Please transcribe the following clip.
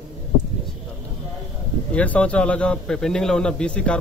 7 సంవత్సరాలుగా పెండింగ్లో ఉన్న బీసీ.